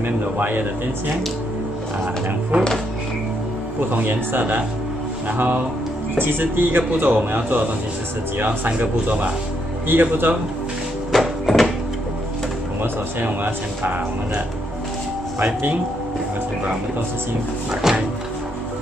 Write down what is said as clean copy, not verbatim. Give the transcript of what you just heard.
mm 的 wire 的电线啊，两副不同颜色的。然后，其实第一个步骤我们要做的东西就是只要三个步骤吧。第一个步骤，我们首先要先把我们的 piping，我们先把我们东西先打开。